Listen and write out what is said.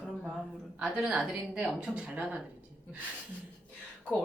그런 마음으로. 아들은 아들인데 엄청 잘난 아들이지. 그거.